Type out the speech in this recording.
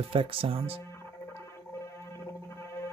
Effect sounds.